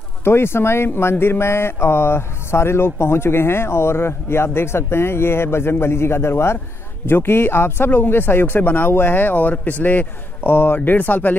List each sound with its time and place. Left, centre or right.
0.2 s speech: left